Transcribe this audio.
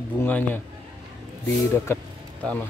Bunganya di dekat tanah.